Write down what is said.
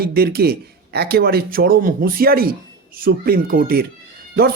একেবারে চরম হুঁশিয়ারি সুপ্রিম কোর্টের।